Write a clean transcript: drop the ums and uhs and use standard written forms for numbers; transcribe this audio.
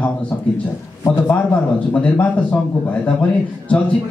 आउन सकिन्छ। म त बार बार भन्छु, म निर्माता सङ्घको भए तापनि चलचित्र।